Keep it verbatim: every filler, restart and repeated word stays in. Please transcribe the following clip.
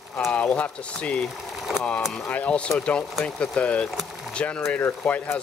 Uh, we'll have to see. Um, I also don't think that the generator quite has